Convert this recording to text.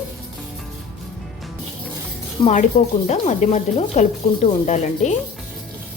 మాడిపోకుండా మధ్య మధ్యలో కలుపుకుంటూ ఉండాలండి.